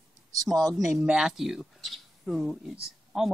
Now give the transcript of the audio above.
Smaug named Matthew, who is